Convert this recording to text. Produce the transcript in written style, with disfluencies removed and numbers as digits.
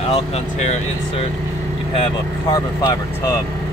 Alcantara insert. You have a carbon fiber tub.